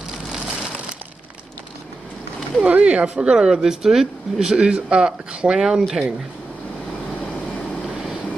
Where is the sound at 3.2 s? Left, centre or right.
Centre.